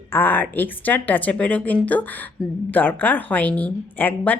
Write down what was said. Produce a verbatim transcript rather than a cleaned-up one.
আর extra touch আপেরও কিন্তু দরকার হয়নি। একবার।